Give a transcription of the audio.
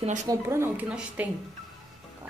Que nós comprou não, que nós tem.